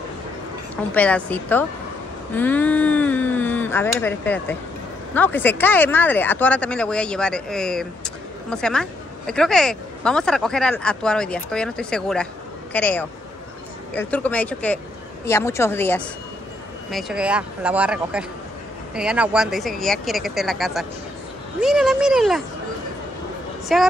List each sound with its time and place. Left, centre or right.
0.9 s a woman's voice: centre
23.7 s speech: centre